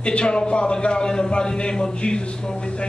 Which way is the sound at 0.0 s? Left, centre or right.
Left.